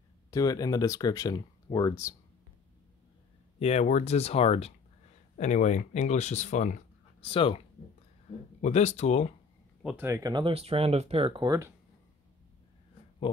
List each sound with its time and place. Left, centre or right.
0.3 s speech: centre
3.5 s speech: left
9.8 s speech: centre